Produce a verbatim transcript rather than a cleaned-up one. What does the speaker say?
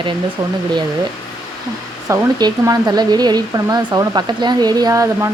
எந்த சவுண்டும் கிடையாது. சவுண்டு கேட்குமான்னு தெரில. வீடியோ எடிட் பண்ணும்போது சவுண்டு பக்கத்துலேயே ரேடியோ அதுமான்னு.